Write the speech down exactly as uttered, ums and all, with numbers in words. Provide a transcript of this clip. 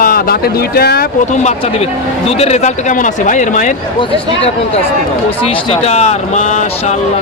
দাঁতে দুইটা, প্রথম বাচ্চা দিবে। দুধের রেজাল্ট কেমন আছে ভাই এর মায়ের? পঁচিশ লিটার পঞ্চাশ। পঁচিশ লিটার, মাশাআল্লাহ।